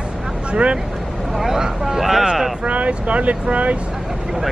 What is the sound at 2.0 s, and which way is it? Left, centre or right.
Speech, centre.